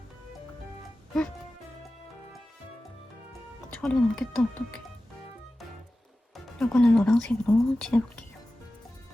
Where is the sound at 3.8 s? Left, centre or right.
Centre.